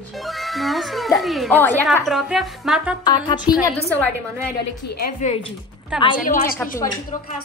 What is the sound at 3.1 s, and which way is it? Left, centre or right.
Speech, centre.